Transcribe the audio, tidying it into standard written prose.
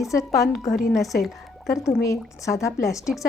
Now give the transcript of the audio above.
पान घरी नसेल तर तुम्ही साधा प्लॅस्टिकचा.